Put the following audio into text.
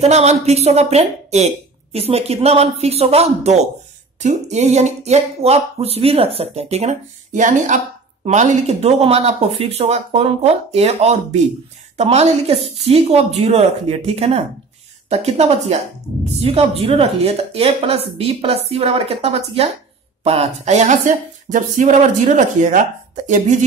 कितना मान फिक्स होगा फ्रेंड? 1। इसमें कितना मान फिक्स होगा? 2। ठीक, ये यानी एक को आप कुछ भी रख सकते हैं, ठीक है ना। यानी आप मान लीजिए कि 2 को मान आपको फिक्स होगा, कौन कौन? ए और बी। तो मान लीजिए कि सी को आप 0 रख लिए, ठीक है ना, तो कितना बच गया? सी को आप 0 रख लिए तो a plus B plus C बराबर कितना बच गया? 5। और यहां से जब सी बराबर 0 रखिएगा तो ए भी।